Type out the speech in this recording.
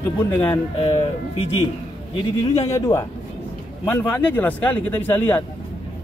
Itu pun dengan Fiji. Jadi di dunia hanya dua. Manfaatnya jelas sekali, kita bisa lihat.